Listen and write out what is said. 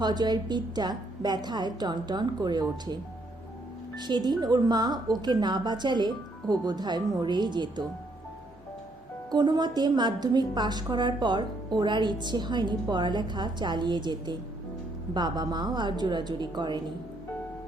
অজয়ের পিঠটা ব্যথায় টনটন করে ওঠে। সেদিন ওর মা ওকে না বাঁচালে ও বোধহয় মরেই যেত। কোনো মতে মাধ্যমিক পাশ করার পর ওর আর ইচ্ছে হয়নি পড়ালেখা চালিয়ে যেতে। বাবা মাও আর জোরাজুরি করেনি।